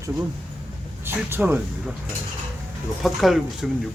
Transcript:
조금 7,000원입니다. 그리고 팥칼국수는